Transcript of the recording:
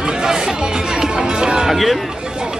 Again?